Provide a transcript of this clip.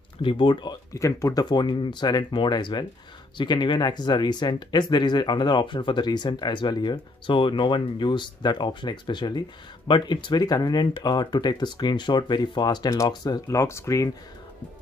Reboot, you can put the phone in silent mode as well. So you can even access a recent. Yes, there is another option for the recent as well here. So no one used that option especially, but it's very convenient to take the screenshot very fast and lock screen.